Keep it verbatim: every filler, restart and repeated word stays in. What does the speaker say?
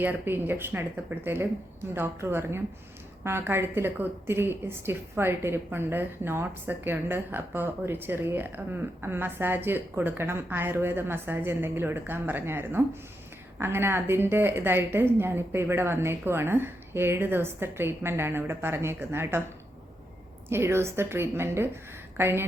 R P injection എടുത്തപ്പോഴത്തേലും doctor പറഞ്ഞു, ആ, കഴുത്തിലൊക്കെ ഒത്തിരി സ്റ്റിഫായിട്ടിരിപ്പുണ്ട്, നോട്ട്സൊക്കെ ഉണ്ട്. അപ്പോൾ ഒരു ചെറിയ മസാജ് കൊടുക്കണം, ആയുർവേദ മസാജ് എന്തെങ്കിലും എടുക്കാൻ പറഞ്ഞായിരുന്നു. അങ്ങനെ അതിന്റെ ഇതായിട്ട് ഞാനിപ്പോൾ ഇവിടെ വന്നേക്കുവാണ്. ഏഴ് ദിവസത്തെ ട്രീറ്റ്മെൻറ്റാണ് ഇവിടെ പറഞ്ഞേക്കുന്നത് കേട്ടോ. ഏഴ് ദിവസത്തെ ട്രീറ്റ്മെൻറ്റ് കഴിഞ്ഞ.